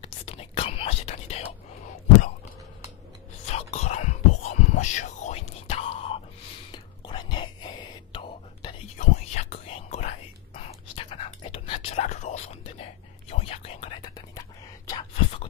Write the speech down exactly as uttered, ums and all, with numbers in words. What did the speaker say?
ずっとね、我慢してたにだよ。ほら、さくらんぼがもうすごいにだ。これね、えっと、だいたいよんひゃくえんぐらい、うん、したかな。えっと、ナチュラルローソンでね、よんひゃくえんぐらいだったにだ。じゃあ、早速。